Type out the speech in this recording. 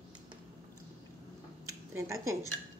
O trem tá quente.